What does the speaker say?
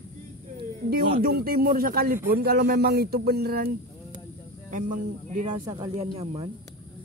Di ujung timur sekalipun kalau memang itu beneran memang dirasa kalian nyaman.